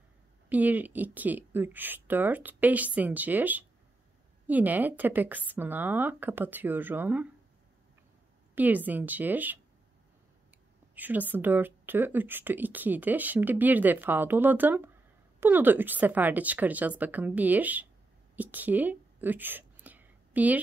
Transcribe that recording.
1, 2, 3, 4, 5 zincir. Yine tepe kısmına kapatıyorum. Bir zincir. Şurası 4'tü, 3'tü, 2 idi. Şimdi bir defa doladım. Bunu da 3 seferde çıkaracağız. Bakın 1, 2, 3. 1,